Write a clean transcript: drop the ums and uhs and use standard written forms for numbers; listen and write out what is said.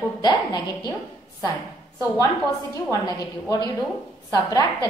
Put the negative sign. So 1 positive, 1 negative. What do you do? Subtract the